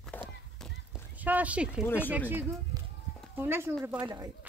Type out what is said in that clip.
شاشی که. خونشونه. خونشون رو بالایی.